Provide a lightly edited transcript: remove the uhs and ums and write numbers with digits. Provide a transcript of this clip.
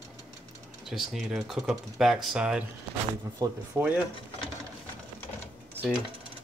Just need to cook up the back side. I'll even flip it for you. See?